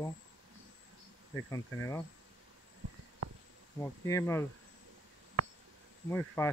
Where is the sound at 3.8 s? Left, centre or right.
Centre.